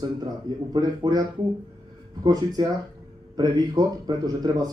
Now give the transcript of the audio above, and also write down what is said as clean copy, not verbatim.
Centra je úplne v poriadku v Košiciach pre východ, pretože treba si